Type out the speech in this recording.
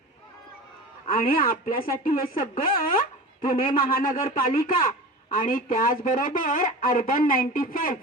आणि आपल्यासाठी हे सगळं पुणे महानगरपालिका आणि त्याचबरोबर अर्बन 95.